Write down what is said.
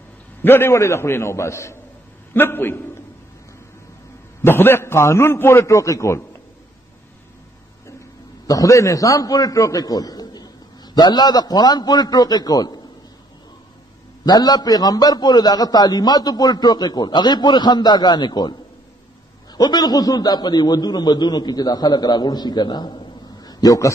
ګډې وډې د خولې نه وباسي، نه پوهېږي. د خدای قانون پورې ټوقې کول، د خدای نظام پورې ټوقې کول، د الله د قرآن پورې ټوقې کول، د الله پیغمبر پورې، د هغه تعلیماتو پورې ټوقې کول، هغې پورې خنداګانې کول. او بالخصوص دا په دې ودونو مدونو کې چې دا خلک راغونډ شي که نه، یو کس.